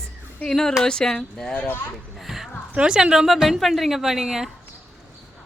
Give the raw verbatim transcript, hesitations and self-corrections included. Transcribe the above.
இன்னொரு ரோஷன். நேராக பிடிக்கணும். ரோஷன், ரொம்ப பெண்ட் பண்ணுறீங்கப்பா நீங்கள்.